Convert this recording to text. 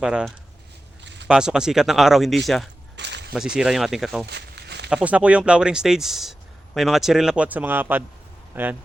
Para pasok ang sikat ng araw, hindi siya masisira yung ating kakao. Tapos na po yung flowering stage. May mga cherry na po at sa mga pad. Ayan.